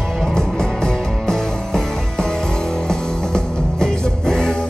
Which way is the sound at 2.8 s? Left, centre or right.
Centre.